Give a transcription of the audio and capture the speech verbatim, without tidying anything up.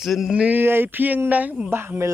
จะเหนื่อยเพียงไหนบ้าไม่